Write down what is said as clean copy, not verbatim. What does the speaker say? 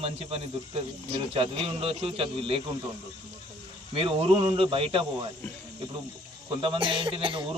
మంచి పని దొరుకుతుంది. మీరు చదివి ఉండొచ్చు, చదివి లేకుండా ఉండొచ్చు. మీరు ఊరు నుండి బయట పోవాలి. ఇప్పుడు కొంతమంది ఏంటి, నేను ఊరు.